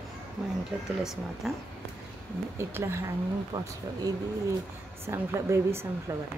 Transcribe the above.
మా ఇంట్లో తులసి మాత ఇట్లా హ్యాంగింగ్ పాట్స్లో, ఇది sunflower, baby sunflower.